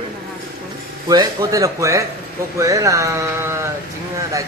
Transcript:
Quế, cô tên là Quế. Cô Quế là chính đại.